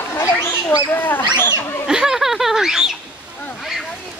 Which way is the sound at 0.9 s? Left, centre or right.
Left.